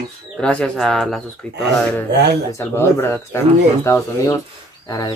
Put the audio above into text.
Gracias a la suscriptora de Salvador, ¿verdad? Que está en Estados Unidos.